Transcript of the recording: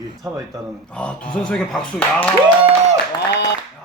살아있다는. 아, 두 선수에게 박수. 야.